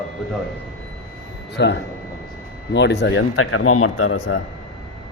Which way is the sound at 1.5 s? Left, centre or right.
Left.